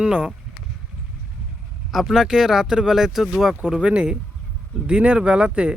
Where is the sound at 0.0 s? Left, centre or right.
Centre.